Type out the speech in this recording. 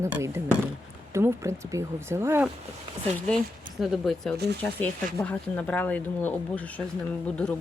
Не вийде мені. Тому, в принципі, його взяла. Завжди знадобиться. Один час я їх так багато набрала і думала: о Боже, що я з ними буду робити.